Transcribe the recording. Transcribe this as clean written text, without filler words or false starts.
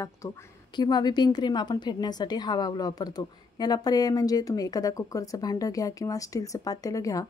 लागतो किंवा whipping cream आपण फेटण्यासाठी हा बाउल वापरतो. याला पर्याय म्हणजे तुम्ही एखादा कुकरचं भांडं घ्या किंवा स्टीलचं पातेलं घ्या.